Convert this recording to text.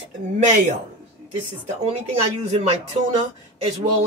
Mayo. This is the only thing I use in my tuna as well.